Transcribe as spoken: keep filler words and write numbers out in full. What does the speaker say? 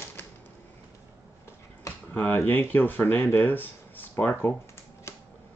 Uh, Yanquiel Fernandez, Sparkle.